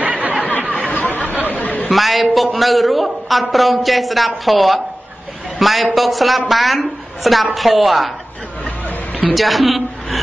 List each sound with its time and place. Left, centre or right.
0.0 s a sound: right
0.4 s chatter: left
0.9 s a sound: left
1.5 s chatter: left
1.9 s a man's voice: centre
9.3 s a woman's voice: centre